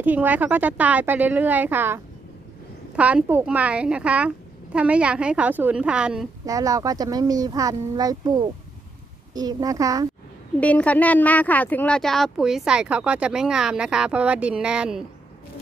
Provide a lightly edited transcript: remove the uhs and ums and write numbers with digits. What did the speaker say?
ทิ้งไว้เขาก็จะตายไปเรื่อยๆค่ะ ถอนปลูกใหม่นะคะ ถ้าไม่อยากให้เขาสูญพันธุ์แล้วเราก็จะไม่มีพันธุ์ไว้ปลูก อีกนะคะ ดินเขาแน่นมากค่ะ ถึงเราจะเอาปุ๋ยใส่เขาก็จะไม่งามนะคะ เพราะว่าดินแน่น